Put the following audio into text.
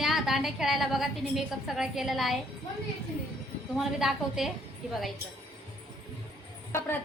या दांड्या खेळायला बघा, तिने मेकअप सगळा केलेला आहे. तुम्हाला मी दाखवते की बघा इथं.